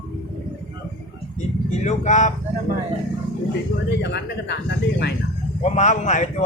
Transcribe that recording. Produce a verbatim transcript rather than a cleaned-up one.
กินกินลูกครับ แล้วทำไม คุณฝีมือได้อย่างนั้นได้ขนาดนั้นได้ยังไงนะ ว่าม้าผมหายไปตัว